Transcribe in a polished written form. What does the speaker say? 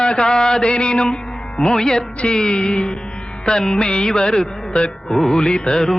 ஆகாதெனினும் முயற்சி தன்மை வருத்த கூலி தரும்.